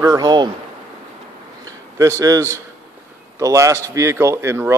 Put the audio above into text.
Motorhome. This is the last vehicle in row.